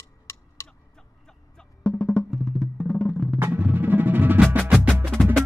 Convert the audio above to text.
(no speech)